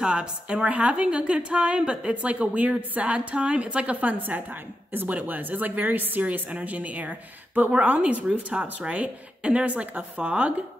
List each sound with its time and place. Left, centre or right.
0.0 s a woman's voice: centre